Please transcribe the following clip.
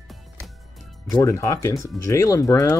Jordan Hawkins, Jaylen Brown.